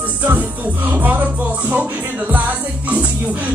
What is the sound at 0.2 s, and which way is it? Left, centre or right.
Music, right.